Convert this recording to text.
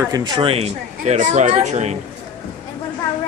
American train. They had a private train. And what about